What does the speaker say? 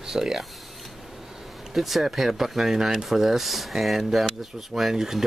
So yeah. Did say I paid $1.99 for this, and this was when you can